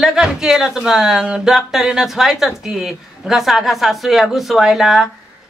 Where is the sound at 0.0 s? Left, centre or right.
Centre.